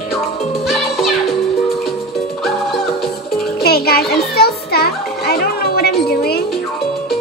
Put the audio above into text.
Okay, guys, I'm still stuck. I don't know what I'm doing.